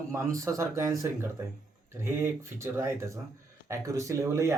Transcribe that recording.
माणसासारखं ॲन्सरिंग करताय. तर हे एक फीचर आहे त्याचं. ॲक्युरसी लेवलही.